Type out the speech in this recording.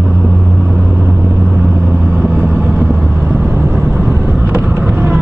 (no speech)